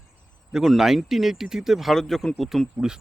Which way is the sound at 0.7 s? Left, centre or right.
Centre.